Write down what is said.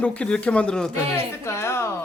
로키를 이렇게 만들어 놨다니. 네. 있을까요?